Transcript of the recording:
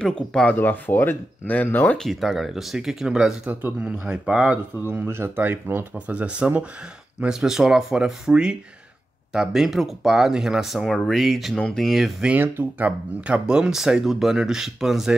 Preocupado lá fora, né? Não aqui, tá, galera? Eu sei que aqui no Brasil tá todo mundo hypado, todo mundo já tá aí pronto pra fazer a summon, mas o pessoal lá fora free tá bem preocupado em relação a raid, não tem evento. Acabamos de sair do banner do chimpanzé.